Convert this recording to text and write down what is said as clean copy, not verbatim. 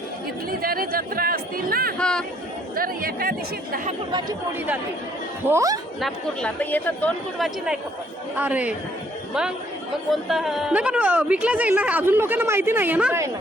इथली जरी जत्रा असती ना, तर एका दिवशी 10 कुडवाची पोळी जाते. हो. नागपूरला तर येतं 2 कुडवाची नाही खपत. अरे. मग मग कोणता? नाही, पण विकल्या जाईल ना, अजून लोकांना माहिती नाहीये ना. नाही ना.